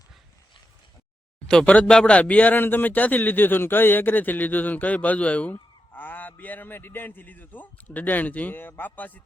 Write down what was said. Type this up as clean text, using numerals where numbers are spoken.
તો ભરત બાપડા, બિયારણ તમે ક્યાંથી લીધું હતું ને કઈ એકરેથી લીધું હતું ને કઈ બાજુ આવ્યું? આ બિયારણ મેં ડીડાણથી લીધું હતું. ડડાણથી. એ બાપા.